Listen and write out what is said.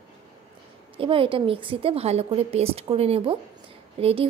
এবার এটা মিক্সিতে ভালো করে পেস্ট করে নেব। রেডি।